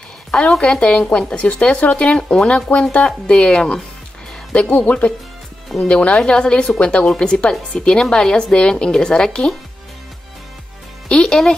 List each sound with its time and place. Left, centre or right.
0.6 s speech: centre
4.6 s a woman's voice: left
11.1 s a woman's voice: centre